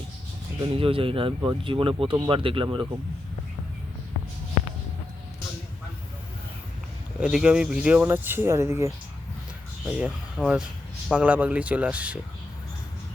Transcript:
তো নিজেও জানি না, আমি জীবনে প্রথমবার দেখলাম এরকম। এদিকে আমি ভিডিও বানাচ্ছি আর এদিকে আমার পাগলা পাগলি চলে আসছে।